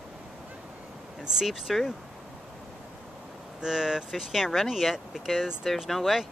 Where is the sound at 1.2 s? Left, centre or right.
Centre.